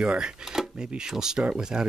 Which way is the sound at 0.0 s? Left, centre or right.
Right.